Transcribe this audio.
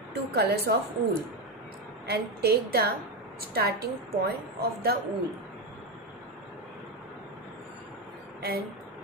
Two colors of wool and take the starting point of the wool and